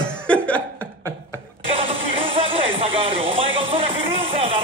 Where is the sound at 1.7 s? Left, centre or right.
Right.